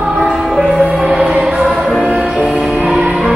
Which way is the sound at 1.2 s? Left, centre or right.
Right.